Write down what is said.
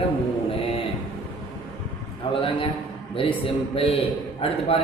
3. அவ்வளோதாங்க, very simple. அடுத்து பாருங்க.